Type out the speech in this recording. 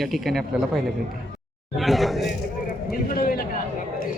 या ठिकाणी आपल्याला पाहायला मिळते.